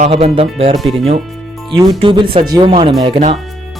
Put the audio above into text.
വിവാഹബന്ധം വേർപിരിഞ്ഞു. യൂട്യൂബിൽ സജീവമാണ് മേഘന.